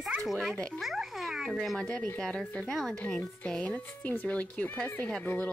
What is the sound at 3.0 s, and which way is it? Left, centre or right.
Speech, left.